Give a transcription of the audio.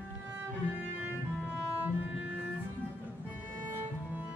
(no speech)